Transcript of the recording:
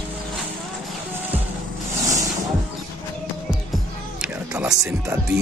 Ela tá lá sentadinha.